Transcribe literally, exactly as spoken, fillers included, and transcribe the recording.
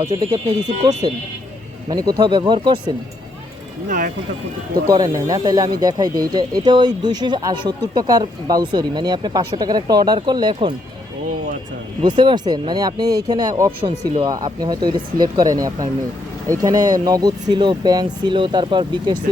ভাউচারটা কি আপনি রিসিভ করছেন? মানে কোথাও ব্যবহার করছেন? না, এখন তো করতে তো করেন নাই না? তাহলে আমি দেখাই দিই। এটা এটা ওই দুইশো আর সত্তর টাকার বাউচারই, মানে আপনি পাঁচশো টাকার একটা অর্ডার করলে এখন, ও আচ্ছা, বুঝতে পারছেন? মানে আপনি এইখানে অপশন ছিল, আপনি হয়তো এটা সিলেক্ট করেনি আপনার মেয়ে। এইখানে নগদ ছিল, ব্যাংক ছিল, তারপর বিকাশ ছিল।